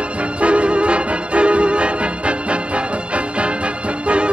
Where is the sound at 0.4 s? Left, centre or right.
Right.